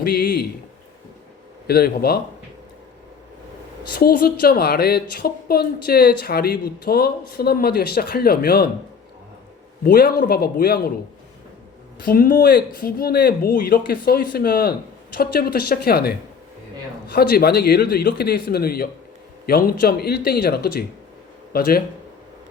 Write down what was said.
우리 얘들아, 봐봐. 소수점 아래 첫 번째 자리부터 순환마디가 시작하려면 모양으로 봐봐. 모양으로. 분모에 9분의 모 이렇게 써 있으면 첫째부터 시작해, 안 해? 해요. 하지. 만약에 예를 들어 이렇게 돼 있으면 0.1땡이잖아. 그치? 맞아요?